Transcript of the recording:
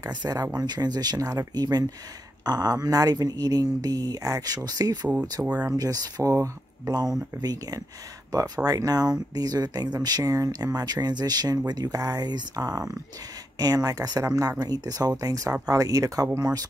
I said, I want to transition out of even not even eating the actual seafood to where I'm just full blown vegan. But for right now, these are the things I'm sharing in my transition with you guys. And like I said, I'm not going to eat this whole thing, so I'll probably eat a couple more.